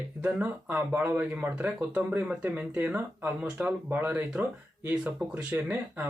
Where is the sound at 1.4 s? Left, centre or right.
Right.